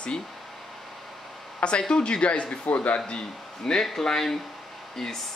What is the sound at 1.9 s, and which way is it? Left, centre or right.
Speech, left.